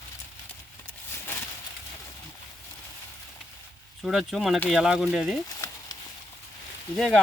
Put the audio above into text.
చూడొచ్చు మనకి ఎలాగుండేది. ఇదే.